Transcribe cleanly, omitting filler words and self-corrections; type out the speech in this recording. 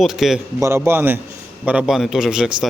Лодки, барабани. Барабани теж вже, кстати.